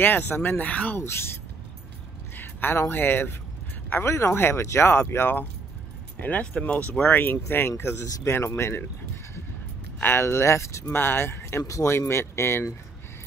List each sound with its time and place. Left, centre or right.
0.0 s speech: left
2.3 s a sound: left
2.9 s speech: left
6.2 s speech: centre; by 8.8 s left
9.9 s speech: left
11.6 s speech: left